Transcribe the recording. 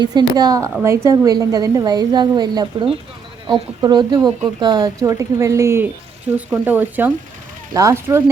రీసెంట్గా వైజాగ్ వెళ్ళాం కదండి. వైజాగ్ వెళ్ళినప్పుడు ఒక్కొక్క రోజు ఒక్కొక్క చోటికి వెళ్ళి చూసుకుంటూ వచ్చాం. లాస్ట్ రోజు.